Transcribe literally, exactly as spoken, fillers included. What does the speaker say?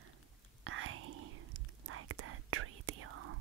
I like the three D O.